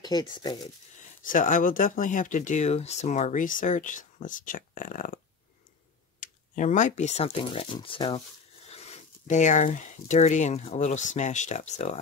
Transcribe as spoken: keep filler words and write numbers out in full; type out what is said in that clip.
Kate Spade. So I will definitely have to do some more research. Let's check that out. There might be something written. So they are dirty and a little smashed up. So